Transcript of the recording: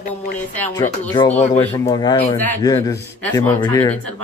One morning and said I want to do a Drove all the way from Long Island. Exactly. Yeah, and just came over here.